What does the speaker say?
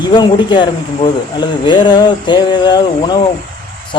இவன் குடிக்க ஆரம்பிக்கும் போது அல்லது வேறு ஏதாவது தேவையில்லாத உணவை.